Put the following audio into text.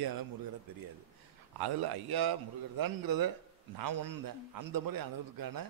முருகரை தெரியாது. அதில் ஐயா முருகர் தான்ங்கிறத நான் உணர்ந்தேன். அந்த மாதிரி அளவுக்கான.